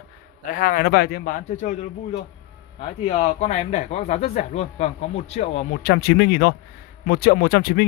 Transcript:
Đấy, hàng này nó về thì em bán chơi chơi cho nó vui thôi. Đấy thì con này em để có giá rất rẻ luôn. Vâng, có 1.190.000 thôi. 1.190.000.